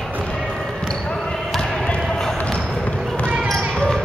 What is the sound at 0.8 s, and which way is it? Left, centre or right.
Basketball bounce, left.